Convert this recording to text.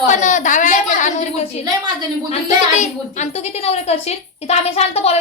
पण 10 वेळा ऐकलं, 10 लय माझ्याने बोलती, नवरे करशील. लय माझ्याने बोलती, लय आणि तू किती आधी बोलती. आणि तू किती नवरे करशील? इथं आम्ही शांत बोलायला.